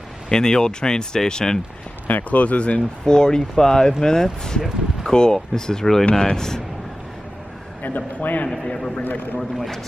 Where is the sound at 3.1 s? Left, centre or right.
Left.